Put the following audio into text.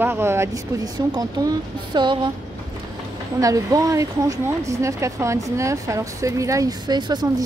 À disposition quand on sort. On a le banc avec rangement, 19,99 €. Alors celui-là, il fait 70.